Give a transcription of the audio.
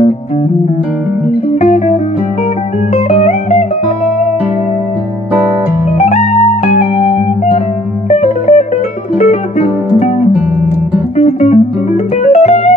(no speech)